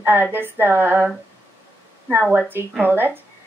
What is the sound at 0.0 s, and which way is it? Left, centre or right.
A woman's voice, right.